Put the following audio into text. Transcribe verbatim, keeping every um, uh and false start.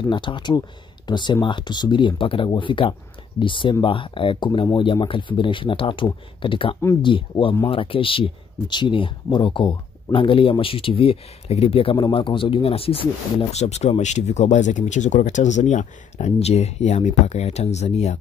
Na tatu. Tunasema tusubirie mpaka itakapofika Disemba eh, kumi na moja mwaka elfu mbili na ishirini na tatu katika mji wa Marrakesh nchini Morocco. Unaangalia Mashushi T V, lakini pia kama ndio mara kwanza kujiunga na sisi, endelea kusubscribe Mashushi T V kwa habari za kimichezo kutoka Tanzania na nje ya mipaka ya Tanzania.